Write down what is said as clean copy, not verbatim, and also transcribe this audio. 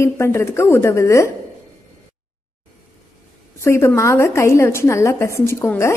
பண்ணுறதுக்கு உதவுது. ஸோ இப்போ மாவை கையில் வச்சு நல்லா பிசைஞ்சிக்கோங்க.